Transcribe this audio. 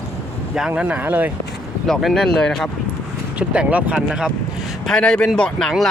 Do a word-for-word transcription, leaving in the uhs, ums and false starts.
ยางหนาๆเลย ดอกแน่นๆเลยนะครับ ชุดแต่งรอบคันนะครับ ภายในจะเป็นเบาะหนัง